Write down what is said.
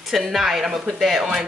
Tonight, I'm gonna put that on.